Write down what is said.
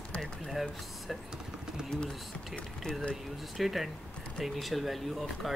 It will have useState. It is a useState, and the initial value of card.